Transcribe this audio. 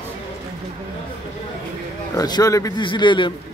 Evet, şöyle bir dizilelim.